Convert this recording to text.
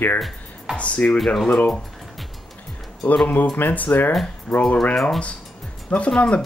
Here, see, we got a little movements there, roll around. Nothing on the